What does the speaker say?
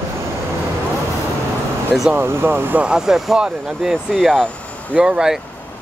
It's on, it's on, it's on. I said pardon, I didn't see you all. You all right?